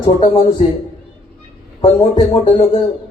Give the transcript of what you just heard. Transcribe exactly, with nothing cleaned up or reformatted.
छोटा माणूस आहे, पण मोठे मोठे लोक.